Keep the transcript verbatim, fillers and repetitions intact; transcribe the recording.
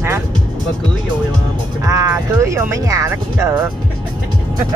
Hả? Có cưới vô một cái À, cưới vô mấy nhà nó cũng được.